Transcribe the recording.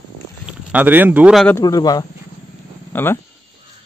ಆದ್ರೆ ಏನು ದೂರ ಆಗತ್ತೆ ಬಿಡ್ರಿ ಭಾಳ ಅಲ್ಲ.